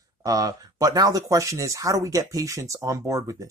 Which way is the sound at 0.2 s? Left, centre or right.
Right.